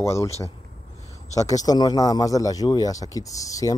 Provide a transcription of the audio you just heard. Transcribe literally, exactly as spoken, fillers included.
Agua dulce. O sea que esto no es nada más de las lluvias, aquí siempre.